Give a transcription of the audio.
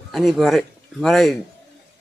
अनि भरे भरे।